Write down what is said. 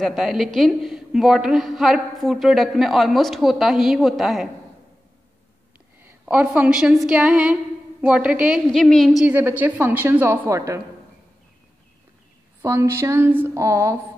जाता है, लेकिन वाटर हर फूड प्रोडक्ट में ऑलमोस्ट होता ही होता है। और फंक्शंस क्या हैं वाटर के, ये मेन चीज़ है बच्चे, functions of water, functions of।